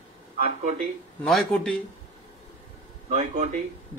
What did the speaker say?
8 কোটি। 9 কোটি। 9 কোটি।